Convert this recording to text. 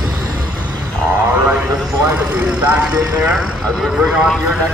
All right, the sled is back in there as we bring on your next.